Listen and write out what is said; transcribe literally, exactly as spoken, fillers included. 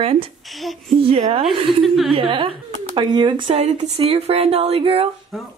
Friend? Yeah, yeah. Are you excited to see your friend, Ollie girl? Oh.